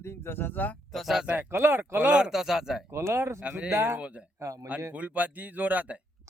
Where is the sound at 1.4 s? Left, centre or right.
Right.